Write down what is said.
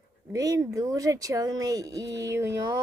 Він дуже чорний і у нього.